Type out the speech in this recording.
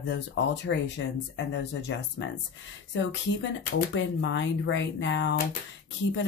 Those alterations and those adjustments. So keep an open mind right now. Keep an